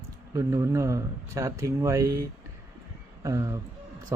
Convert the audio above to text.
รุ่นนู้นชาร์จทิ้งไว้